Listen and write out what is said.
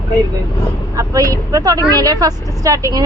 അപ്പൊ ഇപ്പൊ തുടങ്ങിയാലേ first starting.